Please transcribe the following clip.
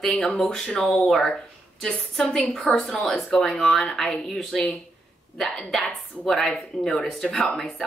Emotional or just something personal is going on, I usually, that's what I've noticed about myself.